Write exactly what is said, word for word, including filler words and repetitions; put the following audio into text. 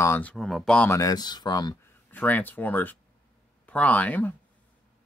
From Abominus from Transformers Prime.